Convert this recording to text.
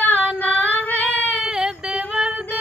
आना है, देवर।